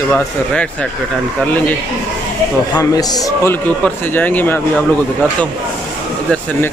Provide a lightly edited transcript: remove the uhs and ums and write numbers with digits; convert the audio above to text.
के बाद फिर राइट साइड पे टर्न कर लेंगे। तो हम इस पुल के ऊपर से जाएंगे, मैं अभी आप लोगों को दिखाता हूँ। इधर से।